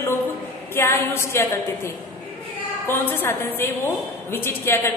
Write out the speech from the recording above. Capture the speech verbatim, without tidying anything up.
लोग क्या यूज किया करते थे, कौन से साधन से वो विजिट किया करते।